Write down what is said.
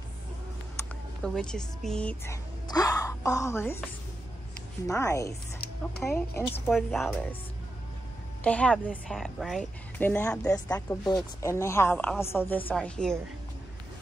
The Witch's Speed. Oh, this is nice. Okay, and it's $40. They have this hat, right? Then they have this stack of books, and they have also this right here.